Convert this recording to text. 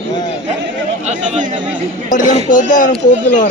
কোপ।